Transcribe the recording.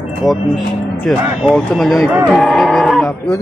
62 6 million 200 ga berilmabdi.